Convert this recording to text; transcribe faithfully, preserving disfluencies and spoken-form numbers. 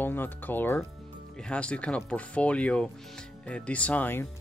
Walnut color. It has this kind of portfolio uh, design.